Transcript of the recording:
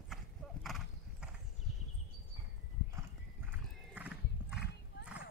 (no speech)